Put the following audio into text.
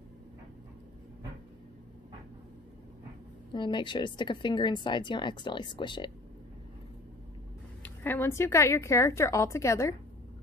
And make sure to stick a finger inside so you don't accidentally squish it. Alright, once you've got your character all together,